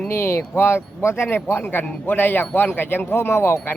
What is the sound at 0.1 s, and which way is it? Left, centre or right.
Speech, left.